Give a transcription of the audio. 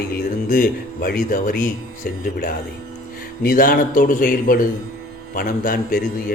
இருந்து வழி தவறி சென்று விடாதே. நிதானத்தோடு செயல்படு. பணம்தான் பெரிது.